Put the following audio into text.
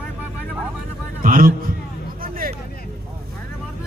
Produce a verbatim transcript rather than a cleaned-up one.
Tarak.